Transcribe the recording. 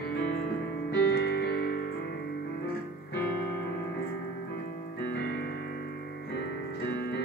(no speech)